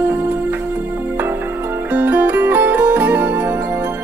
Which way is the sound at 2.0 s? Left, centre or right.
Right.